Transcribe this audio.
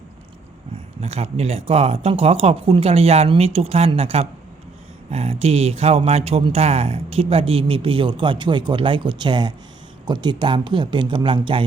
นะครับนี่แหละก็ต้องขอขอบคุณกัลยาณมิตรทุกท่านนะครับ ที่เข้ามาชมถ้าคิดว่าดีมีประโยชน์ก็ช่วยกดไลค์กดแชร์ กดติดตามเพื่อเป็นกำลังใจ